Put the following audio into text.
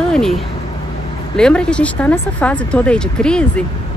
Anne, lembra que a gente tá nessa fase toda aí de crise?